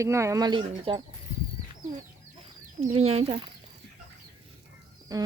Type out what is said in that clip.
ด็กน้อยเอามาลิ้นจัก เป็นหยังจ้ะ